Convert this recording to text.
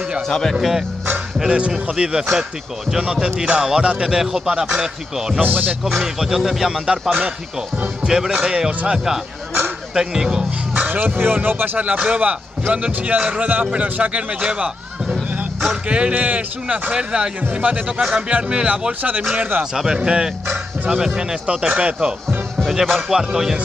¿Sabes qué? Eres un jodido escéptico. Yo no te he tirado, ahora te dejo parapléjico. No puedes conmigo, yo te voy a mandar pa' México. Fiebre de Osaka. Técnico. Socio, no pasas la prueba. Yo ando en silla de ruedas, pero el Saker me lleva. Porque eres una cerda y encima te toca cambiarme la bolsa de mierda. ¿Sabes qué? ¿Sabes que en esto te peto? Te llevo al cuarto y en